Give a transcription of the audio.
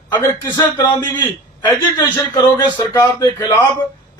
اگر کسے طرح دی وی ایجیٹیشن کرو گے سرکار دے خلاف۔